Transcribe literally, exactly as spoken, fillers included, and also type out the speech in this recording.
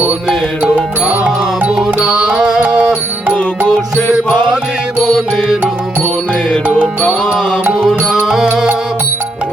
মনের কামনা, ওগো শেফালি বনের মনের কামনা।